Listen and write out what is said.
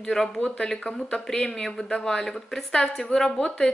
Работали, кому-то премии выдавали. Вот представьте, вы работаете.